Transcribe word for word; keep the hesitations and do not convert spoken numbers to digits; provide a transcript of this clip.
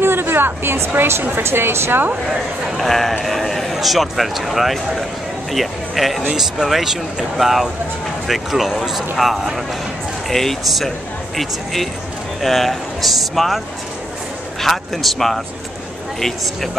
A little bit about the inspiration for today's show. Uh, short version, right? Yeah. Uh, the inspiration about the clothes are it's uh, it's uh, smart, hot and smart. It's about.